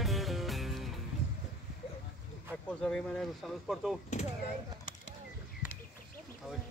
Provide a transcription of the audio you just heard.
Tak pozdravíme jménem Rusan do sportu. Ahoj.